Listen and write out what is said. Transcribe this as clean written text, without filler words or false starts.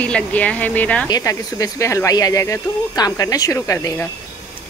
लग गया है मेरा, ये ताकि सुबह सुबह हलवाई आ जाएगा तो वो काम करना शुरू कर देगा।